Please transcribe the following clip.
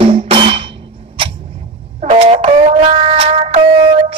무궁화.